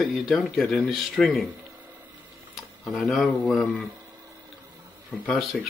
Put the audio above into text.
You don't get any stringing, and I know from past